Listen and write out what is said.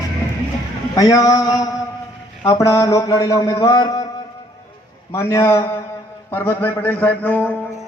અહીંયા આપણા લોકલાડીલા ઉમેદવાર માન્ય પરબતભાઈ પટેલ સાહેબનું.